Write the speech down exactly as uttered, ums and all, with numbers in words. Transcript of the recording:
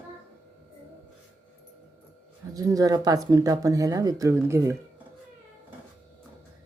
अजून जरा पाच मिनटं आपण ह्याला वितळून घेऊया.